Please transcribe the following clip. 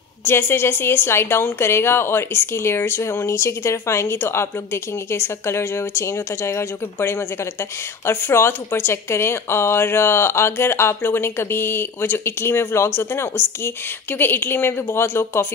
जैसे जैसे ये स्लाइड डाउन करेगा और इसकी लेयर्स जो है वो नीचे की तरफ आएंगी तो आप लोग देखेंगे कि इसका कलर जो है वो चेंज होता जाएगा, जो कि बड़े मज़े का लगता है। और फ्रॉथ ऊपर चेक करें। और अगर आप लोगों ने कभी वो जो इटली में व्लॉग्स होते हैं ना उसकी, क्योंकि इटली में भी बहुत लोग कॉफ़ी